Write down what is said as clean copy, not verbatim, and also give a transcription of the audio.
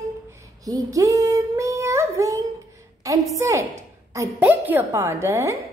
He gave me a wink and said, I beg your pardon.